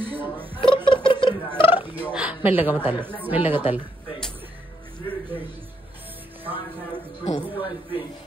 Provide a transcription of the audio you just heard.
మెల్లగా తల్లి, మెల్లగా తల్లి.